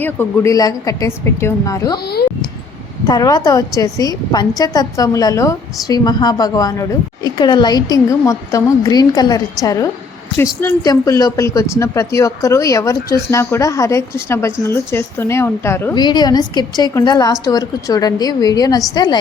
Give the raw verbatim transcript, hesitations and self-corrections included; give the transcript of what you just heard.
ఒక గుడిలాగా కట్టేసి పెట్టి ఉన్నారు. తర్వాత వచ్చేసి పంచతత్వములలో శ్రీ మహాభగవానుడు. ఇక్కడ లైటింగ్ మొత్తము గ్రీన్ కలర్ ఇచ్చారు. కృష్ణుని టెంపుల్ లోపలికి వచ్చిన ప్రతి ఒక్కరూ ఎవరు చూసినా కూడా హరే కృష్ణ భజనలు చేస్తూనే ఉంటారు. వీడియోని స్కిప్ చేయకుండా లాస్ట్ వరకు చూడండి. వీడియో నచ్చితే లైక్.